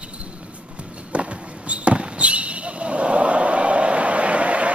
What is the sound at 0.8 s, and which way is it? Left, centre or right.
Basketball bounce, right.